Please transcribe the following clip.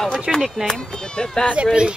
What's your nickname? Get that ready.